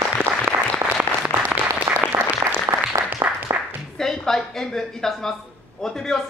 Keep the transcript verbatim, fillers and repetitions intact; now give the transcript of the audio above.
精一杯演舞いたします。お手拍子。